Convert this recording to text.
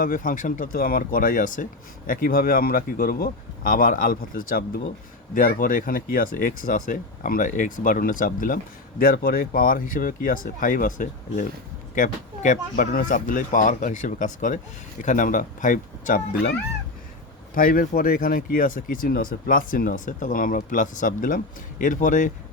ফাংশনটা তো আমার করাই আছে। একইভাবে আমরা কি করব, আবার আলফাতে চাপ দেবো। দেওয়ার পরে এখানে কি আছে, এক্স আছে, আমরা এক্স বাটনে চাপ দিলাম। দেওয়ার পরে পাওয়ার হিসেবে কি আছে, 5 আছে। যে ক্যাপ ক্যাপ বাটনে চাপ দিলেই পাওয়ার হিসেবে কাজ করে। এখানে আমরা 5 চাপ দিলাম। 5-এর পরে এখানে কি আছে, কি চিহ্ন আছে, প্লাস চিহ্ন আছে, তখন আমরা প্লাসে চাপ দিলাম। এরপরে